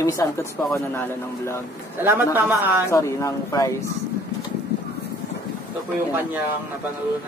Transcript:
Miss Ann Coutts po ako nanalo ng vlog. Salamat, Mama Ann. Sorry, ng prize. Ito po yung kanyang napanalunan.